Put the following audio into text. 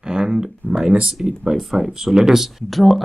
and minus 8 by 5. So let us draw